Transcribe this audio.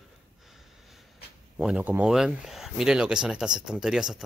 Bueno, como ven, miren lo que son estas estanterías hasta